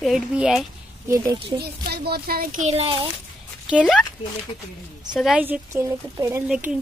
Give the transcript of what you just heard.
पेड़ भी है, ये देखिए। इस पर बहुत सारा केला है। केला? केले के पेड़ है। सो गाइस ये केले के पेड़ है, लेकिन।